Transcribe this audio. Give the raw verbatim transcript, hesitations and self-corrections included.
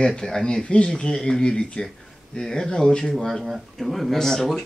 Они физики и лирики. И это очень важно. И мы вместе с тобой.